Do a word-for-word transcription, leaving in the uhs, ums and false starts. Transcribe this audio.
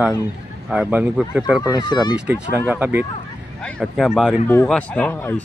Uh, nagpe-prepare pa lang sila, may stage silang kakabit. At nga, maaaring bukas, no, ay.